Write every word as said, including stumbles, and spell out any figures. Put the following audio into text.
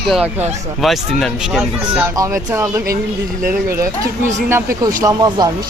Arkadaşlar. Vals dinlermiş kendisi. Ahmet'ten aldığım engin bilgilere göre Türk müziğinden pek hoşlanmazlarmış.